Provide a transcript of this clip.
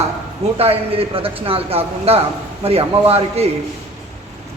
108 ప్రదక్షిణాలు కాకుండా మరి అమ్మవారికి.